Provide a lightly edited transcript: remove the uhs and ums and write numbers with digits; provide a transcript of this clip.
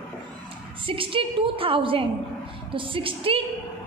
62,000। तो 60।